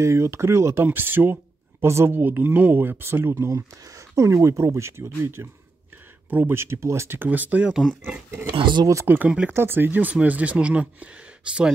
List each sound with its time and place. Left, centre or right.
0.0 s speech: right
0.8 s speech: right
3.4 s speech: right
7.2 s speech: right
9.0 s speech: right